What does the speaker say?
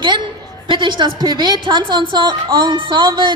Beginn bitte ich das PW Tanzensemble.